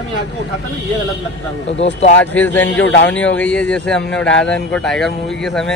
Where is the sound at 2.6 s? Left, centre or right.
Left.